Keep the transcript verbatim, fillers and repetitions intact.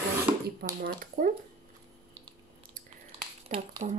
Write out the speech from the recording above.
И помадку. Так, помадку.